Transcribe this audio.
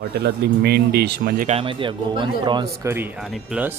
हॉटेलातली main dish म्हणजे काय माहिती आहे? गोवन प्रॉन्स करी आणि प्लस.